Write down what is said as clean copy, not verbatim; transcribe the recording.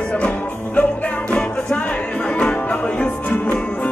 Low down all the time, like I used to.